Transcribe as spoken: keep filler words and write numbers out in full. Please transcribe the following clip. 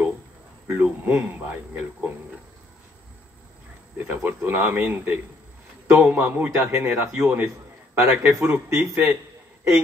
Lumumba en el Congo. Desafortunadamente, toma muchas generaciones para que fructifique.